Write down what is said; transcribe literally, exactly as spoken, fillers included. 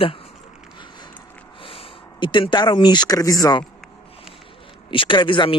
E tentaram me escravizar. Escravizar minha.